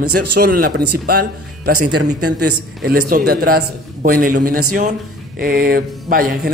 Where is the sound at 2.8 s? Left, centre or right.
Right.